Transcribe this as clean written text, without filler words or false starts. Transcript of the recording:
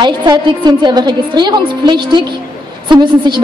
Gleichzeitig sind sie aber registrierungspflichtig. Sie müssen sich